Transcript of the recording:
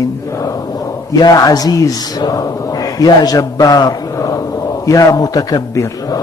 يا عزيز، يا جبار، يا متكبر.